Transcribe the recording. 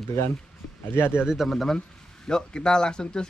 Gitu kan. Jadi hati-hati teman-teman. Yuk kita langsung cus.